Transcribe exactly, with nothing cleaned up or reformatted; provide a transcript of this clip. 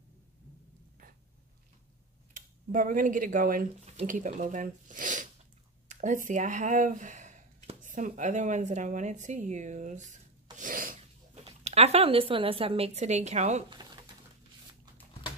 But we're gonna get it going and keep it moving. Let's see, I have some other ones that I wanted to use. I found this one that said Make Today Count.